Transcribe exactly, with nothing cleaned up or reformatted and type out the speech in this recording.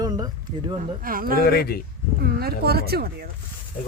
ഉണ്ട്, എരിവുണ്ട്. ആ, ഒരു വെറൈറ്റി. ഉം, ഒരു കുറച്ച് മതി അത്.